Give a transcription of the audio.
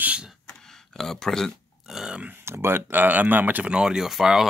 Present, but I'm not much of an audiophile.